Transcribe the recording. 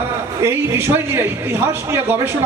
এই বিষয় নিয়ে, ইতিহাস নিয়ে গবেষণা।